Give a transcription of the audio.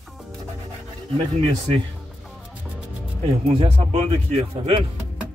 Como é que não ia ser? Aí, eu cozinhei essa banda aqui, ó, tá vendo?